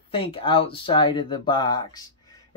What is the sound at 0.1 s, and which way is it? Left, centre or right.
Speech, centre.